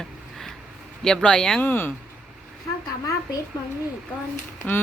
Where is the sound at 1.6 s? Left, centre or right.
Left.